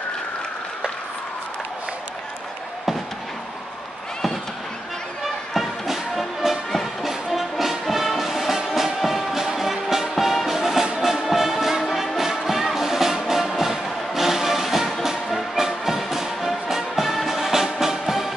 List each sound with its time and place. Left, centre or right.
5.2 s music: centre
6.7 s music: centre